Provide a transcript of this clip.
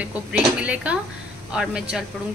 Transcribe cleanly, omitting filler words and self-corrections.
मेरे को ब्रेक मिलेगा और मैं चल पड़ूंगी।